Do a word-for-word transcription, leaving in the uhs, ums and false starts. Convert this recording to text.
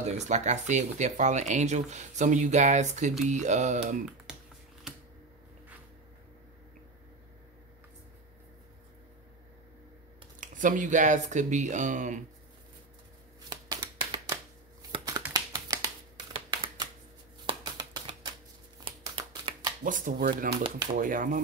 Others. Like I said, with that fallen angel, some of you guys could be, um, some of you guys could be, um, what's the word that I'm looking for, y'all? My